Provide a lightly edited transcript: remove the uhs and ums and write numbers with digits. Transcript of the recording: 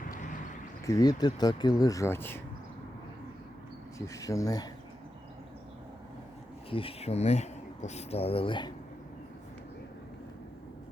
Квіти так і лежать. Ті, що ми поставили.